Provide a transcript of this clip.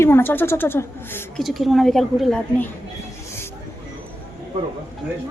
কিনবো না, চল চল চল চল চল, কিছু কিনবো না, বেকার ঘুরে লাভ নেই।